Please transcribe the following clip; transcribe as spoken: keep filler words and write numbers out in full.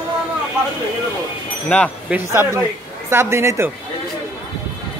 না বেশি চাপ দিই চাপ দিই নাই তো।